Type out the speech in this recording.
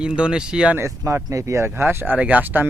Indonesian smart Napier ঘাস। আর এই ঘাসটা আমি